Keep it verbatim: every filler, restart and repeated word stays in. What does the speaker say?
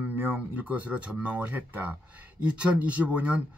명일 것으로 전망을 했다. 이천이십오 년.